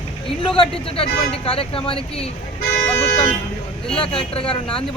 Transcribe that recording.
ఇండ్లు కట్టించేటటువంటి కార్యక్రమానికి ప్రభుత్వం జిల్లా కలెక్టర్ గారు నాంది.